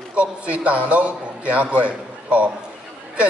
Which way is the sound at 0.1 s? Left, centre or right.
Right.